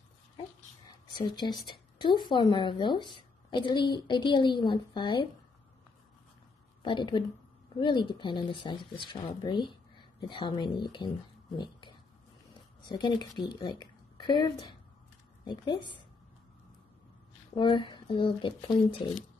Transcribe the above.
Right? So just 2-4 more of those. Ideally you want 5, but it would really depend on the size of the strawberry with how many you can make. So again, it could be like curved like this, or a little bit pointed.